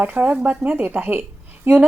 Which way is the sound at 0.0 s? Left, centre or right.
Right.